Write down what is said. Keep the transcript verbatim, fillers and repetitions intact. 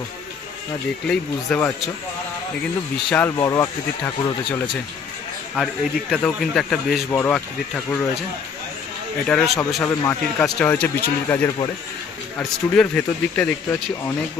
তোমরা দেখলেই বুঝতে পারছো, এটা কিন্তু বিশাল বড় আকৃতির ঠাকুর হতে চলেছে। আর এই দিকটাতেও কিন্তু একটা বেশ বড় আকৃতির ঠাকুর রয়েছে। এটারও সবে সবে মাটির কাজটা হয়েছে বিচুলির কাজের পরে। আর স্টুডিওর ভেতর দিকটা দেখতে পাচ্ছি অনেক।